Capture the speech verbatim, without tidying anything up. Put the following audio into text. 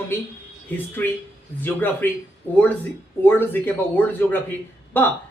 History, geography, world world G K বা world geography বা।